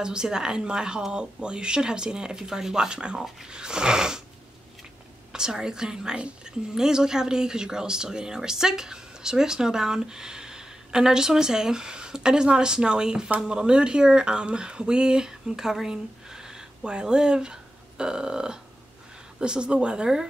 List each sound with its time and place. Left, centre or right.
0.0 s speech: centre
5.3 s speech: centre